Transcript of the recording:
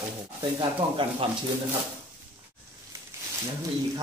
โอ้โหเป็นการป้องกันความชื้นนะครับ ยังมีอีกครับ